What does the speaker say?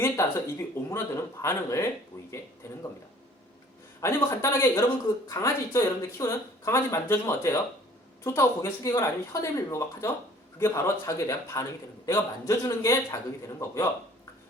그에 따라서 입이 오므라드는 반응을 보이게 되는 겁니다. 아니면 간단하게 여러분 그 강아지 있죠? 여러분들 키우는 강아지 만져주면 어때요? 좋다고 고개 숙이거나 아니면 혀 내밀고 막 하죠? 그게 바로 자극에 대한 반응이 되는 거예요. 내가 만져주는 게 자극이 되는 거고요.